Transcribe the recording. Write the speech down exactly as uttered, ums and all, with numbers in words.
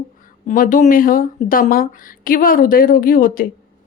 मधुमेह, दमा किंवा हृदयरोगी होते.